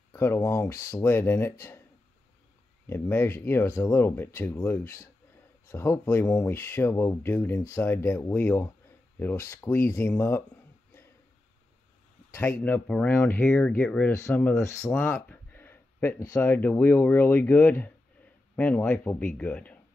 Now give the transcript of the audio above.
Cut a long slit in it. It measures, you know, it's a little bit too loose. So hopefully when we shove old dude inside that wheel, it'll squeeze him up, tighten up around here, get rid of some of the slop, fit inside the wheel really good. Man, life will be good.